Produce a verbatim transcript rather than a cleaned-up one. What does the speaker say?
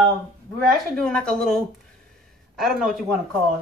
Um, we're actually doing like a little, I don't know what you want to call it.